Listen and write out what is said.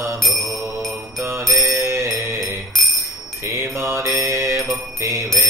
Bhutale Srimade Bhakti.